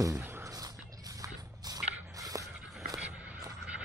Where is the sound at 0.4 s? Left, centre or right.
Right.